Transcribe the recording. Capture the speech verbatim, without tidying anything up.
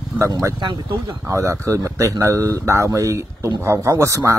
ដឹងមិន តាំងពីទូច ឲ្យតែឃើញម្ទេសនៅដើមអីទុំក្រហមក្រហមក៏ស្មាន។